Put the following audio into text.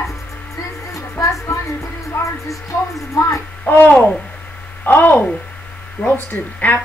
This is the best line. Your videos are just clones of mine. Oh! Oh! Roasted.